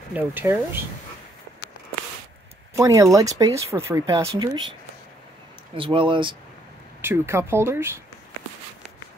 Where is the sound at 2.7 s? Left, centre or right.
Centre.